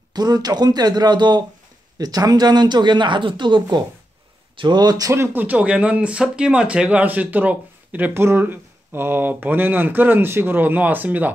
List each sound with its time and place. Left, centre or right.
0.1 s speech: right
2.0 s speech: right
4.6 s speech: right
5.1 s speech: right